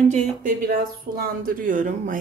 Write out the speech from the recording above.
Öncelikle biraz sulandırıyorum.